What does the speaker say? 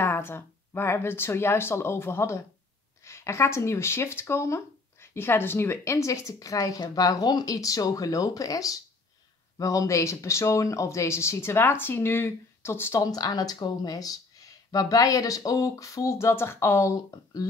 Laten, waar we het zojuist al over hadden. Er gaat een nieuwe shift komen. Je gaat dus nieuwe inzichten krijgen waarom iets zo gelopen is. Waarom deze persoon of deze situatie nu tot stand aan het komen is. Waarbij je dus ook voelt dat er al